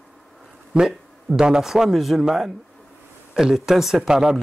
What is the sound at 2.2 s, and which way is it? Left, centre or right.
Speech, centre.